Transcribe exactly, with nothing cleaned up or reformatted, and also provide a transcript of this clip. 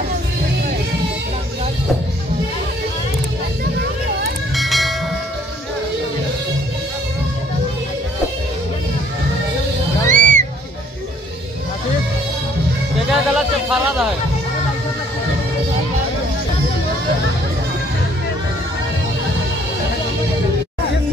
क्या गलत से फरा है।